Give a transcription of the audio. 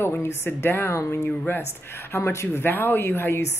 when you sit down, when you rest, how much you value how you